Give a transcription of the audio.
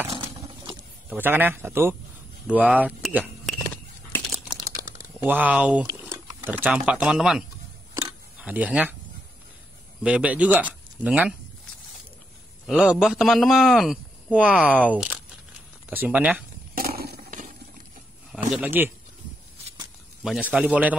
Kita bacakan ya. 1, 2, 3. Wow, tercampak teman-teman. Hadiahnya bebek juga dengan lebah teman-teman. Wow. Kita simpan ya. Lanjut lagi. Banyak sekali boleh teman.